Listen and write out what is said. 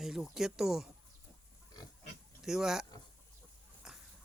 ให้ลูกเจ็ดตัว ถือว่า